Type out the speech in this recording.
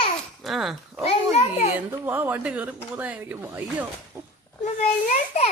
ആ, ഓ, എന്തുവാ വണ്ടി കയറി പോകുന്ന, എനിക്ക് വയ്യോ.